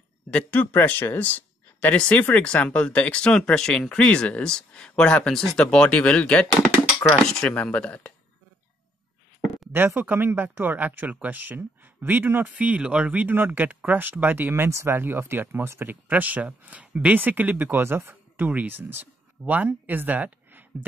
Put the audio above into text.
the two pressures, that is, say for example, the external pressure increases, what happens is the body will get crushed, remember that. Therefore, coming back to our actual question, we do not feel or we do not get crushed by the immense value of the atmospheric pressure, basically because of two reasons. One is that